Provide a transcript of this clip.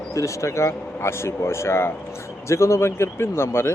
30 টাকা 80 পয়সা। যে কোনো ব্যাংকের পিন নাম্বারে।